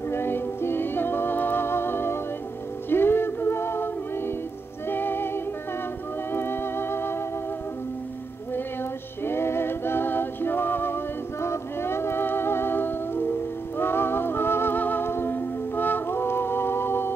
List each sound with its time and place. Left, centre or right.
0.1 s music: left
9.2 s music: left